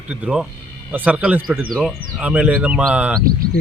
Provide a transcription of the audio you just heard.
ಇದ್ದರು, circle inspector ಇದ್ದರು, ಆಮೇಲೆ ನಮ್ಮ.